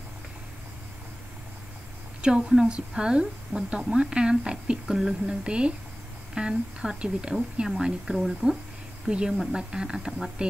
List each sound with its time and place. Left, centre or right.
2.2 s a woman's voice: centre